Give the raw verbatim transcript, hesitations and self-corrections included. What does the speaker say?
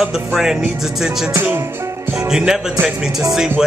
Other friend needs attention too. You never text me to see what.